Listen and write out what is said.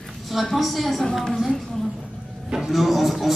Il faudrait penser à savoir où on est pour. Non, en